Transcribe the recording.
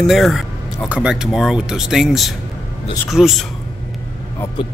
In there. I'll come back tomorrow with those things, the screws. I'll put